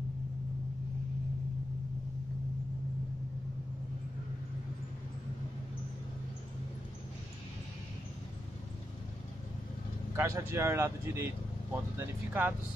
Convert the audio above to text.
Caixa de ar lado direito, pontos danificados.